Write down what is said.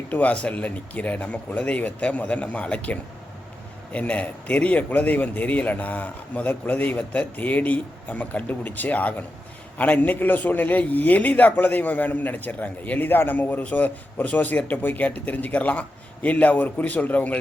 வீட்டு வாசலில் நிற்கிற நம்ம குலதெய்வத்தை நம்ம அழைக்கணும். என்ன குலதெய்வம் தெரியலைன்னா குலதெய்வத்தை தேடி நம்ம கண்டுபிடிச்சே ஆகணும். ஆனால் இன்றைக்குள்ள சூழ்நிலையில் எளிதாக குலதெய்வம் வேணும்னு நினச்சிட்றாங்க. எளிதாக நம்ம ஒரு சோசியர்கிட்ட போய் கேட்டு தெரிஞ்சுக்கிறலாம், இல்லை ஒரு குறி சொல்கிறவங்க.